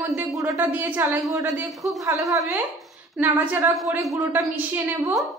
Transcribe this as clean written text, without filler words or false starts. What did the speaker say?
মধ্যে গুঁড়োটা দিয়ে, চালের গুঁড়োটা দিয়ে খুব ভালোভাবে নাড়াচাড়া করে গুঁড়োটা মিশিয়ে নেব।